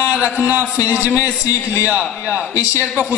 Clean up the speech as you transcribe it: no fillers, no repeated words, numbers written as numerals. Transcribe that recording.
रखना फ्रिज में सीख लिया। इस शेर पर।